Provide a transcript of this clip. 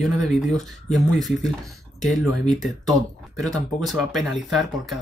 Millones de vídeos y es muy difícil que lo evite todo. Pero tampoco se va a penalizar por cada